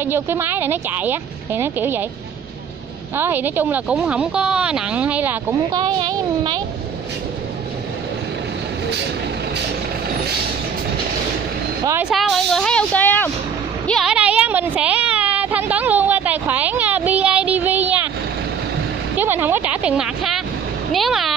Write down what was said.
Vô cái máy này nó chạy á thì nó kiểu vậy đó. Thì nói chung là cũng không có nặng hay là cũng không có ấy mấy. Rồi sao mọi người thấy ok không? Với ở đây á, mình sẽ thanh toán luôn qua tài khoản BIDV nha, chứ mình không có trả tiền mặt ha. Nếu mà